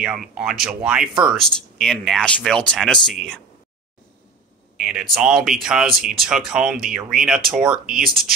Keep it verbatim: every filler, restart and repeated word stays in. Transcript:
On July first in Nashville, Tennessee. And it's all because he took home the Arena Tour East.